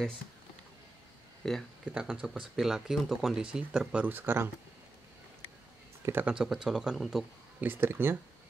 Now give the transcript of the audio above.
Guys, ya, kita akan coba spill lagi untuk kondisi terbaru sekarang. Kita akan coba colokan untuk listriknya.